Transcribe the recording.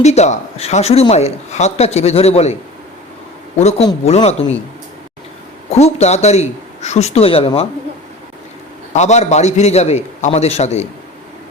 নন্দিতা শাশুড়ি মায়ের হাতটা চেপে ধরে বলে, ওরকম বলো না তুমি, খুব তাড়াতাড়ি সুস্থ হয়ে যাবে মা, আবার বাড়ি ফিরে যাবে আমাদের সাথে।